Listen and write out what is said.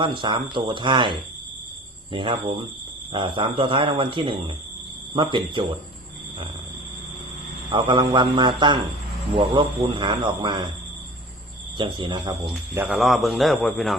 วัลสามตัวท้าย นี่ครับผม สามตัวท้ายรางวัลที่ 1 มาเป็นโจทย์ เอากำลังวันมาตั้ง บวกลบคูณหารออกมา จังซี่นะครับผม เดี๋ยวก็รอเบิ่งเด้อพ่อพี่น้อง